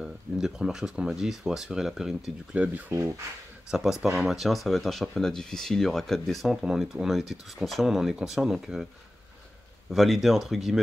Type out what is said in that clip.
Une des premières choses qu'on m'a dit, il faut assurer la pérennité du club, ça passe par un maintien, ça va être un championnat difficile, il y aura 4 descentes, on en était tous conscients, on en est conscient, donc valider entre guillemets.